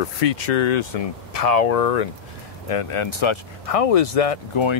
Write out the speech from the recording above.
Features and power and such. How is that going